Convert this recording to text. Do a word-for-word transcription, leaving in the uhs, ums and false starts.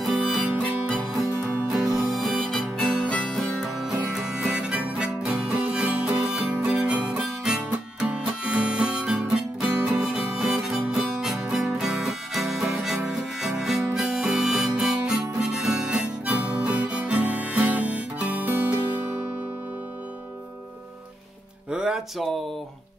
That's all.